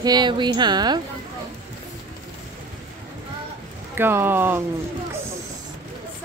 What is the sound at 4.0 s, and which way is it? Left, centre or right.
Speech, centre.